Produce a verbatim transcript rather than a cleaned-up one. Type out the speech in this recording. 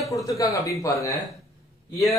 கொடுத்திருக்காங்க அப்படின்னு பாருங்க.